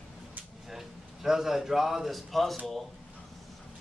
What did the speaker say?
Okay? So as I draw this puzzle,